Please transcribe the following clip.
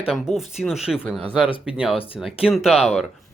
Там був ціну Шифенга, зараз піднялась ціна. Кентавр.